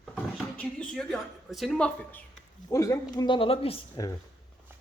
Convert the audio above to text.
Şimdi kediyi suya bir seni mahveder. O yüzden bundan alabilirsin. Evet.